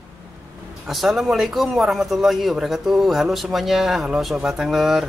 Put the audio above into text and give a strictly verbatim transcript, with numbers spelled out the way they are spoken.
Assalamualaikum warahmatullahi wabarakatuh. Halo semuanya, halo Sobat Angler.